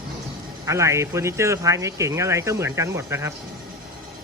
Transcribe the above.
อะไรเฟอร์นิเจอร์ภายในเก๋งอะไรก็เหมือนกันหมดนะครับ